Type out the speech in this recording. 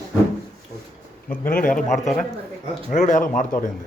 ಮತ್ತು ಮೇಲ್ಗಡೆ ಯಾರು ಮಾಡ್ತಾರೆ? ಮೇಲ್ಗಡೆ ಯಾರು ಮಾಡ್ತಾವ್ರೆ ಅಂದೆ.